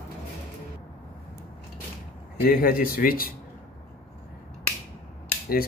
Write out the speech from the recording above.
ये है जी स्विच।